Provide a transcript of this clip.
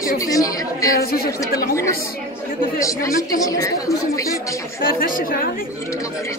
Sem sagt, þetta er lágmarks hérna hjá Menntamálastofnun sem að það er þessi hraði.